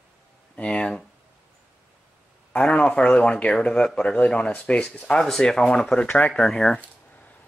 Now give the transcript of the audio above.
And I don't know if I really want to get rid of it, but I really don't have space, because obviously if I want to put a tractor in here,